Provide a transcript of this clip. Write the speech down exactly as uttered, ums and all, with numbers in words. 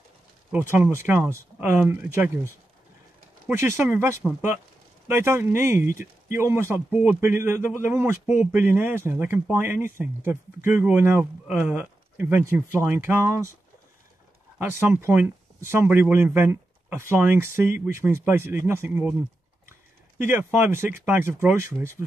Autonomous cars, um, Jaguars, which is some investment, but they don't need, you're almost like bored billion, they're, they're almost bored billionaires now. They can buy anything. They've, Google are now uh, inventing flying cars. At some point, somebody will invent a flying seat, which means basically nothing more than you get five or six bags of groceries.